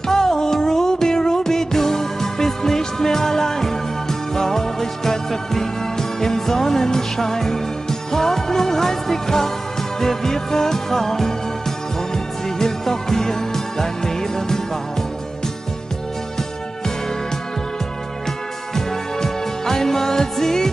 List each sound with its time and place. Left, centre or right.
0.0 s music: centre
12.4 s music: centre
18.8 s music: centre